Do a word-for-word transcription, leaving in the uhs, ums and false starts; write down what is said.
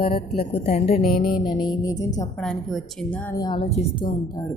భరత్లకు తండ్రి నేనేనని నిజం చెప్పడానికి వచ్చిందా అని ఆలోచిస్తూ ఉంటాడు.